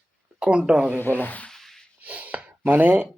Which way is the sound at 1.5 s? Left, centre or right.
Centre.